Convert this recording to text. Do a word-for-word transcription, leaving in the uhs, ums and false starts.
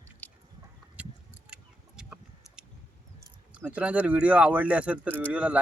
मित्रांनो, जर व्हिडिओ आवडले असेल तर व्हिडिओला.